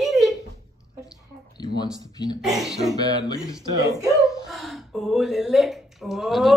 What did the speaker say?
Eat it. He wants the peanut butter so bad. Look at his toe. Let's go. Oh, little lick. Oh.